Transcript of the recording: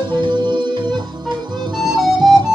(no speech)